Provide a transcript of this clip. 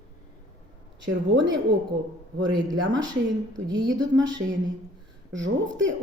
Червоне око горить для машин, тоді їдуть машини. Жовте.